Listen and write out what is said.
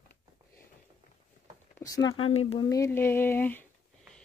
Tapos na kami bumili.